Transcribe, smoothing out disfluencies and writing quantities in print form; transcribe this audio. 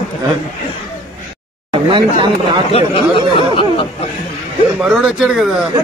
మన ఛానల్ రావట్లేదు. మరోడు వచ్చాడు కదా.